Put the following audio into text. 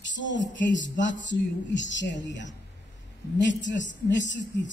Psovke izbacuju iz ćelija. Nesretnici.